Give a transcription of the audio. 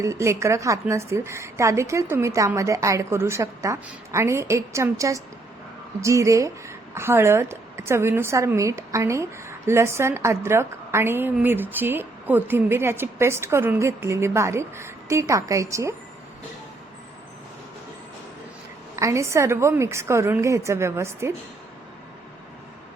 लेकरं खात नसतील त्या देखील तुम्ही त्यामध्ये ॲड करू शकता. आणि 1 चमचा जिरे, हळद, चवीनुसार मीठ आणि लसण, अद्रक आणि मिरची, कोथिंबीर याची पेस्ट करून घेतलेली बारीक, ती टाकायची आणि सर्व मिक्स करून घ्यायचं व्यवस्थित.